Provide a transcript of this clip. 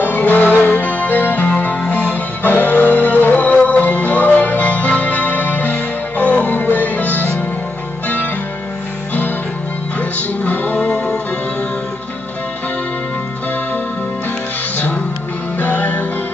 Onward, onward, always pressing onward. Soon I'll